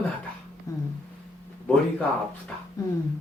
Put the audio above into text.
피곤하다, 머리가 아프다.